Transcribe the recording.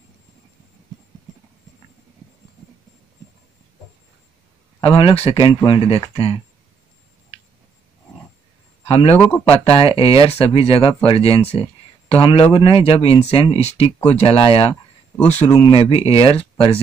अब हम लोग सेकेंड पॉइंट देखते हैं। हम लोगों को पता है एयर सभी जगह प्रेजेंस है, तो हम लोगों ने जब इंसेंस स्टिक को जलाया उस रूम में भी एयर।